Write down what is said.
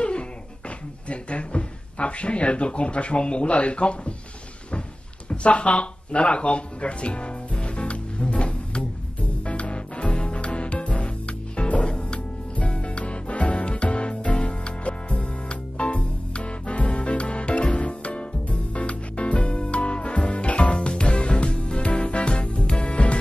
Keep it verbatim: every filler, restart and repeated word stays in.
Tinten, taf xejn jgħidulkom ta' xommula lilkom. Saħħa, narakom, grazzi.